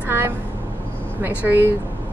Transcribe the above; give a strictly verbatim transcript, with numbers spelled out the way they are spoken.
Time, make sure you